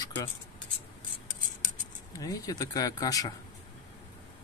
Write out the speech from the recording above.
Видите, такая каша.